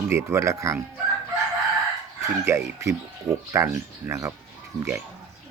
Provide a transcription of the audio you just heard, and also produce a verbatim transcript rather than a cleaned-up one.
มเด็จวัดระฆัง พิมพ์ใหญ่พิมพ์อกตันนะครับ พิมพ์ใหญ่